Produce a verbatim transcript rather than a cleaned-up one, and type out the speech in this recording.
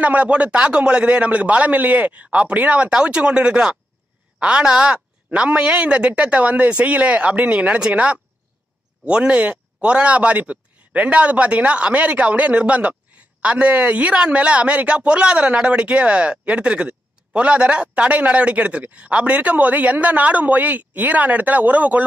நம்மளை போட்டு தாக்கும் போலக்குதே, நம்மளுக்கு பலம் இல்லையே அப்படின்னு அவன் தவிச்சு கொண்டு இருக்கிறான். ஆனா நம்ம ஏன் இந்த திட்டத்தை வந்து செய்யல அப்படின்னு நீங்க நினைச்சீங்கன்னா, ஒண்ணு கொரோனா பாதிப்பு, ரெண்டாவது பாத்தீங்கன்னா அமெரிக்காவுடைய நிர்பந்தம். அந்த ஈரான் மேல அமெரிக்கா பொருளாதார நடவடிக்கையை எடுத்திருக்குது, பொருளாதார தடை நடவடிக்கை எடுத்திருக்கு. அப்படி இருக்கும்போது எந்த நாடும் போய் ஈரான் இடத்துல உறவு கொள்.